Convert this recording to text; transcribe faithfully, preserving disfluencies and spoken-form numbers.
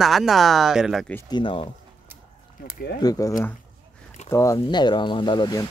Ana. Era la Cristina. ¿Qué? Qué cosa. Todo negro vamos a mandar los dientes.